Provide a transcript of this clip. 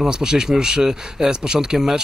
Rozpoczęliśmy już z początkiem meczu.